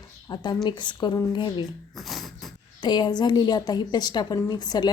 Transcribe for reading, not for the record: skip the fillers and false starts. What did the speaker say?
आता मिक्स करून घ्यावी. तयार झालेली आता ही पेस्ट आपण मिक्सरला.